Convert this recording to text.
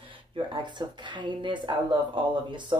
your acts of kindness. I love all of you so